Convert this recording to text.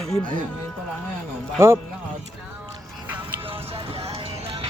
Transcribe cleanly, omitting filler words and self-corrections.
Ayun, ngayon pa lang ayan, oh. Hop. Lakad.